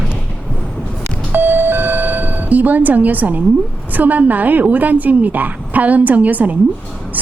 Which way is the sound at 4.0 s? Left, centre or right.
Right.